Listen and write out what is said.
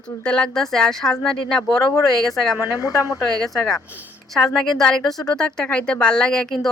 তুলতে লাগতাছে। আর সাজনাটি না বড় বড় হয়ে গেছে গা, মানে মোটা মোটা হয়ে গেছে গা। সাজনা কিন্তু আরেকটু ছোটো থাকতে খাইতে ভাল লাগে, কিন্তু।